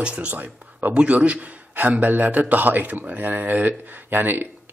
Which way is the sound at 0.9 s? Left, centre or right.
Right.